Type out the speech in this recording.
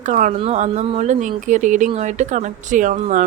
കാണുന്നു അന്ന് മുതൽ നിങ്ങൾക്ക് ഈ റീഡിങ്ങുമായിട്ട് കണക്ട് ചെയ്യാവുന്നതാണ്.